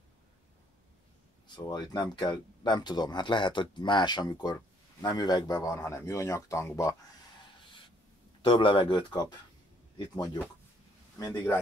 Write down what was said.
Szóval itt nem kell, nem tudom, hát lehet, hogy más, amikor nem üvegbe van, hanem műanyag tankba. Több levegőt kap, itt mondjuk mindig rá.